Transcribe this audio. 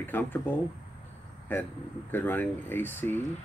Comfortable, had good running AC.